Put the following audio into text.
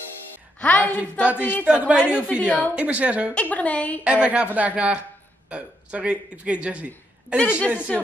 Hi lieve tatties, welkom bij een nieuwe video. Ik ben Sergio. Ik ben René. En wij gaan vandaag naar... Oh, sorry, ik vergeet Jessie. Dit is Jessie.